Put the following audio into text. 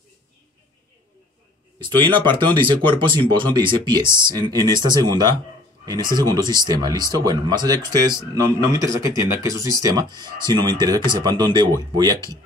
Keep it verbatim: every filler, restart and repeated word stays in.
Estoy en la parte donde dice cuerpo sin voz, donde dice pies, en, en esta segunda, en este segundo sistema, ¿listo? Bueno, más allá que ustedes, no, no me interesa que entiendan que es un sistema, sino me interesa que sepan dónde voy. Voy aquí.